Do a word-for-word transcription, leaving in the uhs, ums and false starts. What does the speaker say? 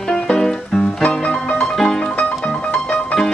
(no speech)